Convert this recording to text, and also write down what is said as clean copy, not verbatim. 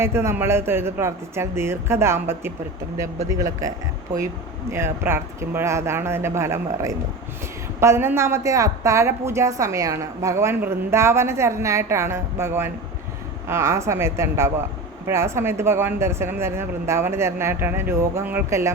നമ്മൾ തൊഴുത് പ്രാർത്ഥിച്ചാൽ ദീർഘദാമ്പത്യ പൊരുത്തം, ദമ്പതികളൊക്കെ പോയി പ്രാർത്ഥിക്കുമ്പോൾ അതാണ് അതിന്റെ ഫലം പറയുന്നത്. 11-ാമത്തെ അത്താഴ പൂജാ സമയമാണ്. ഭഗവാൻ വൃന്ദാവനചരനായിട്ടാണ് ഭഗവാൻ ആ സമയത്ത് ഉണ്ടാവുക. അപ്പോൾ ആ സമയത്ത് ഭഗവാൻ ദർശനം തരുന്ന വൃന്ദാവനചരനായിട്ടാണ്. രോഗങ്ങൾക്കെല്ലാം.